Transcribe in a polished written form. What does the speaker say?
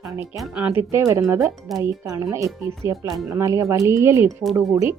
കാണിക്കാം. ആദ്യത്തെ വരുന്നത് ഈ കാണുന്ന എപ്പീസിയ പ്ലാന്റ്. നല്ല വലിയ ലീഫോടുകൂടി.